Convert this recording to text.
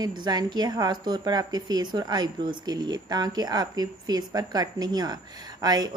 Design किया है ख़ास तौर पर आपके फेस और आईब्रोज़ के लिए, ताकि आपके फेस पर कट नहीं आए।